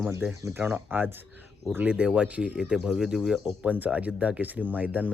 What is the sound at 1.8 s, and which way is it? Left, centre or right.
Speech, right.